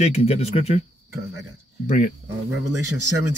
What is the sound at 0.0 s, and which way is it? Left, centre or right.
Speech, left.